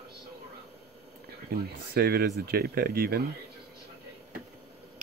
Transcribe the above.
You can save it as a JPEG even.